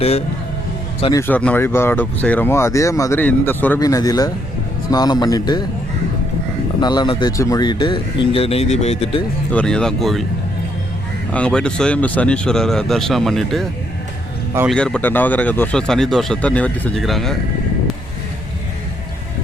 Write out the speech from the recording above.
சனீஸ்வரனை வழிபாடு செய்கிறோமோ அதே மாதிரி இந்த சுரபி நதியில் ஸ்நானம் பண்ணிவிட்டு நல்லெண்ணெய் தேய்ச்சி முழுகிட்டு இங்கே நெய் தீபம் ஏற்றிட்டு பாருங்க, இதான் கோவில். அங்கே போயிட்டு சுயம்பு சனீஸ்வரரை தரிசனம் பண்ணிவிட்டு அவங்களுக்கு ஏற்பட்ட நவகிரக தோஷம், சனி தோஷத்தை நிவர்த்தி செஞ்சுக்கிறாங்க.